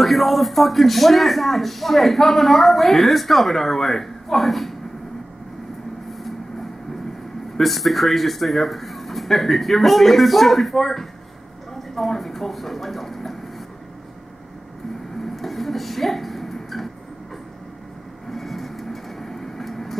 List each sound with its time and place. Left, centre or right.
0.0 s a man's voice: centre
7.5 s a man's voice: centre
15.2 s a sound: centre
18.3 s vehicle: centre